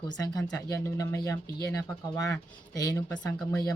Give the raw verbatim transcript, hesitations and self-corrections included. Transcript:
ขุสังฆัญจะ ยานุนามยัมปิเยนะภควาเตนุปสังกเมย.